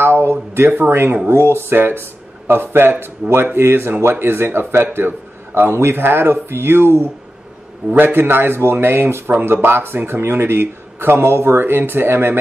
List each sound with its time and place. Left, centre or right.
0.0 s a sound: right
0.7 s speech: right
1.3 s speech: right
8.0 s speech: right